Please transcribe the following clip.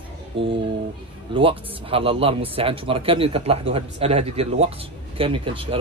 والوقت سبحان الله المستعان. نتوما راه كاملين كتلاحظوا هذه المسألة هذه ديال الوقت، كاملين.